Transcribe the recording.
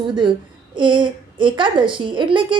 સુદ એ એકાદશી એટલે કે.